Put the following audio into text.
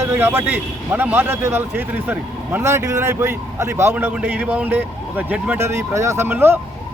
కాబట్టి మనం మాట్లాడితే వాళ్ళు చేతులు ఇస్తారు. మనదాని డివిజన్ అయిపోయి అది బాగుండకుండే ఇది బాగుండే ఒక జడ్జిమెంట్ అది ప్రజాస్వామ్యంలో.